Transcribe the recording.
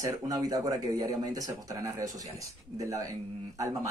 Hacer una bitácora que diariamente se postará en las redes sociales en Alma.